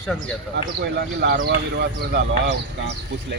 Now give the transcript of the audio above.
घेता. आतां पळयलां की लार्वा बिरवा सगळें जालो आहा उदकांत कुसले.